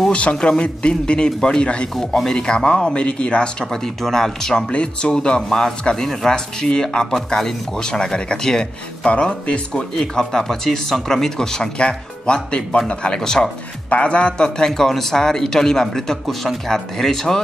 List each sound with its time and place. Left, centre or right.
0.1 s a man's voice: left
2.0 s a man's voice: centre; by 3.4 s left
3.7 s a man's voice: centre
4.6 s a man's voice: left
9.0 s a man's voice: left
9.9 s a man's voice: centre
13.2 s a man's voice: centre
13.8 s a man's voice: left
14.7 s a man's voice: centre